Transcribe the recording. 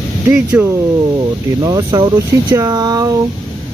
Dijo, dinosaurus hijau.